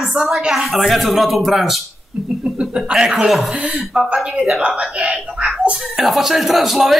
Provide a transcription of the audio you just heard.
Ragazzi. Ragazzi, ho trovato un trans. Eccolo. Ma fagli vedere la faccetta. È la faccia del trans, la.